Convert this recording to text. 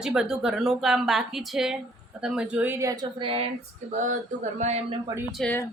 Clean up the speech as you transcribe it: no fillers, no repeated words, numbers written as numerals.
હજી બધું ઘરનું કામ બાકી છે. તો તમે જોઈ રહ્યા છો ફ્રેન્ડ્સ કે બધું ઘરમાં એમને એમ પડ્યું છે.